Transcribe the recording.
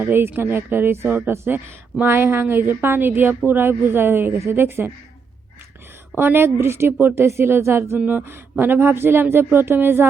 এইখানে একটা রিসোর্ট আছে মাইহাং, এই যে পানি দিয়া পুরাই বুঝাই হয়ে গেছে, দেখছেন। অনেক বৃষ্টি পড়তেছিল, যার জন্য মানে ভাবছিলাম যে প্রথমে যাব।